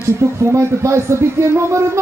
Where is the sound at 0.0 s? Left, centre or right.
Right.